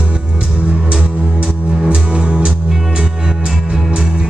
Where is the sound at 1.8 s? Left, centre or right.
Right.